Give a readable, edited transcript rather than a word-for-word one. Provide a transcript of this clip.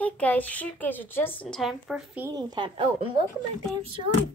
Hey guys, you guys are just in time for feeding time. Oh, and welcome back to Hamster Life.